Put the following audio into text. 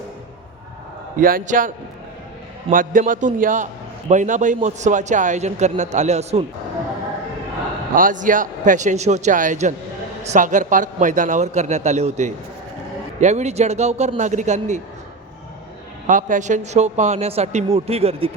यांच्या माध्यमातून या बहिणाबाई महोत्सवाचे आयोजन करण्यात आले असून आज या फॅशन शोचे आयोजन सागर पार्क मैदानावर करण्यात आले होते. यावेळी जळगावकर नागरिकांनी हा फॅशन शो पाहण्यासाठी मोठी गर्दी.